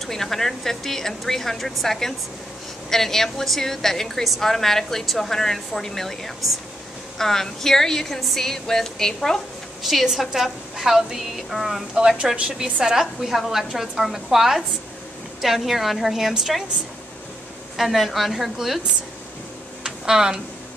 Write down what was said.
Between 150 and 300 seconds and an amplitude that increased automatically to 140 milliamps. Here you can see with April, she is hooked up how the electrodes should be set up. We have electrodes on the quads, down here on her hamstrings, and then on her glutes.